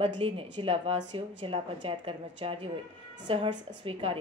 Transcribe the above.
બદલીને જિલ્લાવાસીઓ, જિલ્લા પંચાયત કર્મચારીઓએ સહર્ષ સ્વીકારી.